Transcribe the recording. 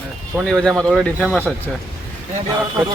સોની બજારમાં તો already famous જ છે.